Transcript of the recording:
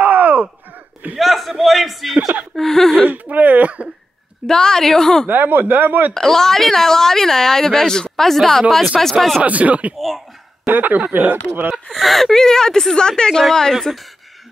Ja se bojim sića. Bre. Dario! Nemoj, nemoj! Lavina je, lavina je, ajde beži. Pazi da, pazi, pazi, pazi. Pazi noge. Idete u pesku, brate. Vidi, ja ti se zategla majica.